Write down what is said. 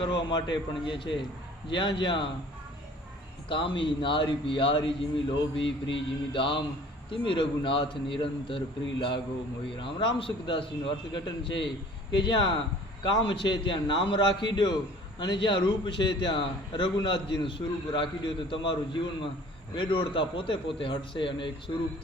કરવા માટે પણ જે છે, જ્યાં જ્યાં કામી નારી પિયારી જીમી લોભી પ્રી જીમી દામ, તિમી રઘુનાથ નિરંતર પ્રી લાગો મોઈ રામ. રામ સુખદાસજીનું અર્થઘટન છે કે જ્યાં કામ છે ત્યાં નામ રાખી દો અને જ્યાં રૂપ છે ત્યાં રઘુનાથજીનું સ્વરૂપ રાખી દો, તો તમારું જીવનમાં બેડોળતા પોતે પોતે હટશે અને એક સ્વરૂપ.